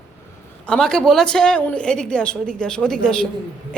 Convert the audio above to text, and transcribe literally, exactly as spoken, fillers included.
আমাকে বলেছে উনি, এদিক দিয়ে আসো, এদিক দিয়ে আসো, ওদিক দিয়ে আসো।